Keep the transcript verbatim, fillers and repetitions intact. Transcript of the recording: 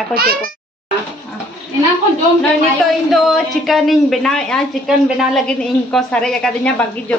ᱱᱤᱛᱚᱜ ᱤᱧ ᱫᱚ ᱪᱤᱠᱮᱱ ᱤᱧ ᱵᱮᱱᱟᱣᱮᱫᱼᱟ। ᱪᱤᱠᱮᱱ ᱵᱮᱱᱟᱣ ᱞᱟᱹᱜᱤᱫ ᱤᱧ ᱠᱚ ᱥᱟᱨᱮᱡ ᱟᱠᱟᱫᱤᱧᱟ, ᱵᱟᱹᱠᱤ।